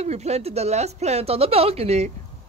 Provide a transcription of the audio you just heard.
We planted the last plant on the balcony.